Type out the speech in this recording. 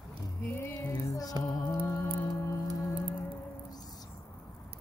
His arms.